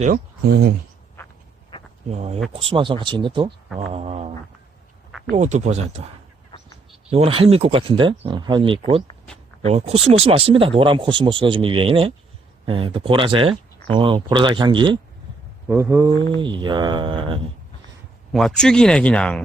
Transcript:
요? 야, 이거 코스모스랑 같이 있네, 또. 와. 요것도 보자, 또. 요거는 할미꽃 같은데? 할미꽃. 요건 코스모스 맞습니다. 노란 코스모스가 지금 유행이네. 예, 또 보라색. 보라색 향기. 어허, 이야. 와, 죽이네, 그냥.